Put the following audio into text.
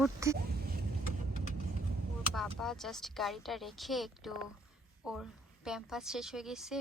ওর বাবা জাস্ট গাড়িটা রেখে একটু ওর প্যাম্পাস শেষ হয়ে গেছে।